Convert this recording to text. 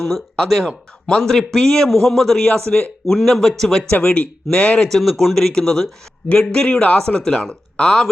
അദ്ദേഹം മന്ത്രി PA Muhammad റിയാസിനെ ഉന്നം വെച്ച് വെച്ച വെടി നേരെ ചെന്ന് കൊണ്ടിരിക്കുന്നത് ഗഡ്കരിയുടെ ആസനത്തിലാണ്. ആ.